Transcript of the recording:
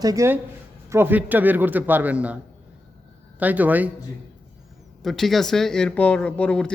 থেকে প্রফিটটা বের করতে পারবেন না, তাই তো ভাই? জি। তো ঠিক আছে, এরপর পরবর্তী।